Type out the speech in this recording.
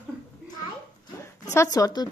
Txhob txhuam tus.